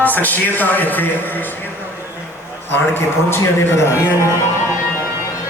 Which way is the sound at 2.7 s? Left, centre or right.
Left.